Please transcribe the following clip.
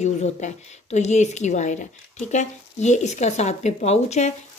Use होता है। तो ये इसकी वायर है, ठीक है। ये इसका साथ में पाउच है।